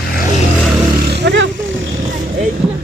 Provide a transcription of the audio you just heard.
Aduh.